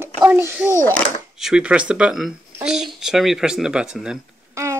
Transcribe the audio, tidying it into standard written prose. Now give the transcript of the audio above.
On here. Should we press the button? Show me pressing the button then.